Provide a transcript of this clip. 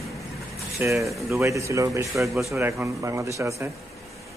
সে দুবাইতে ছিল বেশ কয়েক বছর, এখন বাংলাদেশে আছে।